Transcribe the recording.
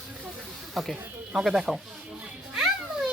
ওকে, আমাকে দেখাও।